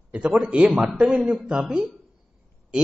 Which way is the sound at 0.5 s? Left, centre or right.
Centre.